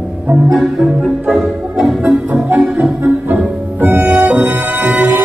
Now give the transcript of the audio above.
(no speech)